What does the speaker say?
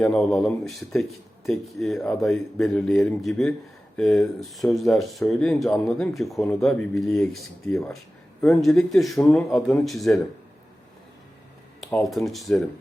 Yana olalım, işte tek tek aday belirleyelim gibi sözler söyleyince anladım ki konuda bir bilgi eksikliği var. Öncelikle şunun adını çizelim. Altını çizelim.